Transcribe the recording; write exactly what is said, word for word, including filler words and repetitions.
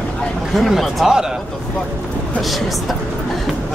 Hakuna Matata? What the fuck? What was that?